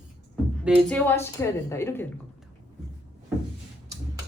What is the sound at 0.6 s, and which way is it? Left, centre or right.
A woman's voice, centre.